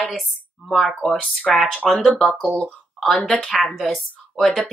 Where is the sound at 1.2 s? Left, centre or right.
Left.